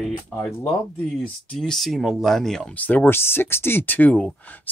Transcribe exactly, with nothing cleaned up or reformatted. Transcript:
I love these D C Millenniums. There were sixty-two.